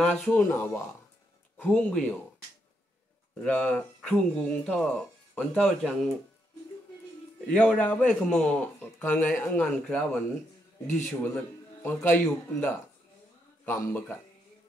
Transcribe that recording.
Na su na wa khung gyo ra khrung gung tho wan tau chang yau ra bai kamo ka ngai angan kra wan di shu le wan ka yup da kam ba ka.